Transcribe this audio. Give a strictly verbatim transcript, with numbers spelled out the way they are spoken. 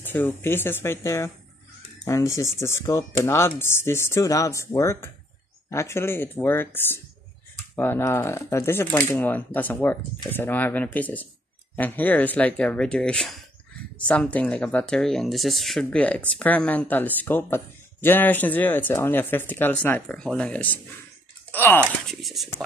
Two pieces right there. And this is the scope. The knobs, these two knobs work. Actually, it works. But uh, a disappointing one doesn't work because I don't have any pieces. And here is like a radiation, something like a battery. And this is should be an experimental scope, but Generation zero, it's only a fifty cal sniper. Hold on, guys. Oh, Jesus.